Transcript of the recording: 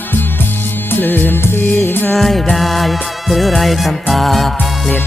ลืมพี่ง่ายได้หรือไรจำปาเปลี่ยน